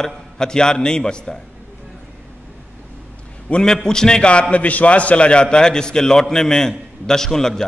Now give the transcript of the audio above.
हथियार नहीं बचता है। उनमें पूछने का आत्मविश्वास चला जाता है जिसके लौटने में दशकों लग जाते।